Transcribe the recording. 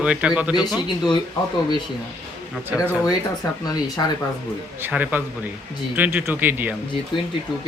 ওয়েটটা কতটুকু? বেশি, কিন্তু অত বেশি না। এটার ওয়েট আছে আপনার এই 5.5 ভরি। 5.5 ভরি। জি। 22 KDM। জি, 22।